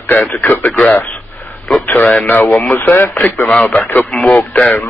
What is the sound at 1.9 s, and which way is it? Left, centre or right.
Speech, left.